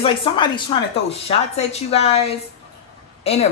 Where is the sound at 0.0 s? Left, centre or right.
Centre.